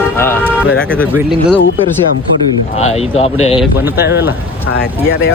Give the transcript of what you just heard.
હા. રાકેશભાઈ, બિલ્ડિંગ તો ઉપર છે આમ ફોર વ્હીલ. હા, એ તો આપણે એક વાર નતા આવેલા. હા, ત્યારે.